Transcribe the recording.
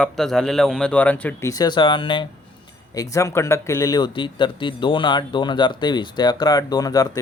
प्राप्त झालेल्या उमेदवारांची TCS आयॉनने एक्झाम कंडक्ट केलेली होती, तर ती 2/8/2023 ते 11/8/2023.